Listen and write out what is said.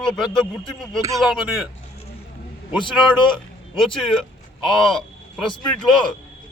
పెద్ద గుర్తింపు పొందుదామని వచ్చినాడు. వచ్చి ఆ ప్రెస్ మీట్లో